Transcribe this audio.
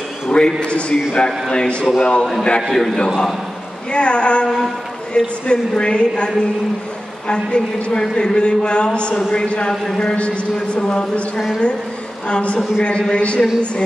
Great to see you back playing so well and back here in Doha. Yeah, it's been great. I mean, I think Victoria played really well, so great job to her. She's doing so well at this tournament. So congratulations.